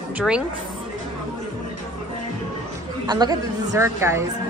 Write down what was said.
Drinks. And look at the dessert, guys.